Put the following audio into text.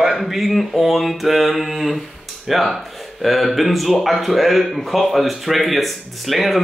Biegen und bin so aktuell im Kopf, also ich tracke jetzt des Längeren.